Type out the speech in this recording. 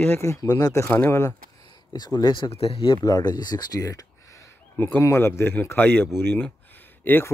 यह है कि बंदा तहखाने वाला इसको ले सकते हैं। ये प्लाट है जी 68 मुकम्मल। अब देख लें, खाई है पूरी ना, 1 फुट।